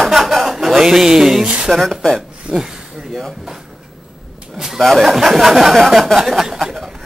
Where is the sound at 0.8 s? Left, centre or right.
Centre.